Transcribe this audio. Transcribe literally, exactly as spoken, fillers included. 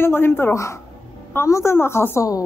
건 힘들어. 아무데나 가서.